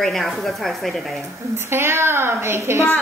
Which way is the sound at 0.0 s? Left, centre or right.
Centre.